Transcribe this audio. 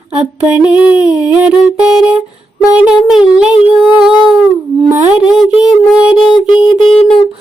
அப்பனே அருள் தர மனமில்லையோ, மருகி மருகி தினம்.